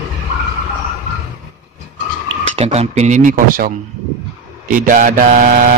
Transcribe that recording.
Sedangkan pin ini kosong, tidak ada.